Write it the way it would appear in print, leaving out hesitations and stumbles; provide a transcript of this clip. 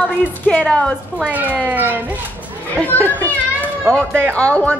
All these kiddos playing. Oh, they all want